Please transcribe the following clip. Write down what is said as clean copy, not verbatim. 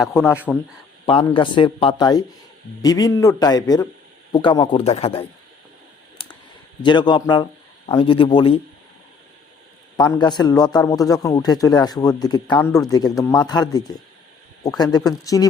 এখন আসুন, পান গাছের পাতায় বিভিন্ন টাইপের পোকামাকড় দেখা দেয়। যেরকম আপনার আমি যদি বলি, পান গাছের লতার মতো যখন উঠে চলে আসে উপর দিকে, কাণ্ডর দিকে, একদম মাথার দিকে, ওখানে দেখবেন চিনি।